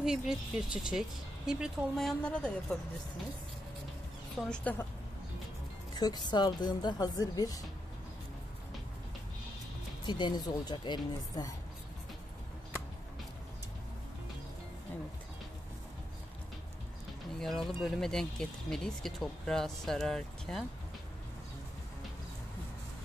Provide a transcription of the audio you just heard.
Hibrit bir çiçek. Hibrit olmayanlara da yapabilirsiniz. Sonuçta kök saldığında hazır bir fideniz olacak elinizde. Evet. Yaralı bölüme denk getirmeliyiz ki toprağa sararken.